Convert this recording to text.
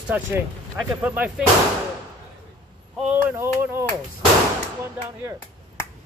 Touching. I could put my finger through it. Hole and hole and holes. Last one down here.